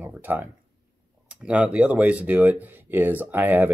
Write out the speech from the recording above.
Over time. Now, the other ways to do it is I have